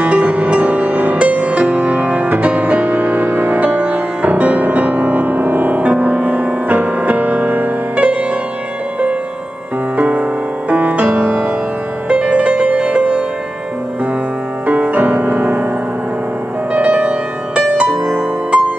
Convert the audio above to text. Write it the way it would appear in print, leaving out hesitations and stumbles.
(no speech)